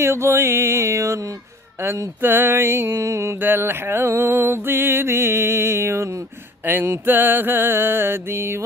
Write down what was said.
ضي، أنت عند الحوض ري، أنت هادي.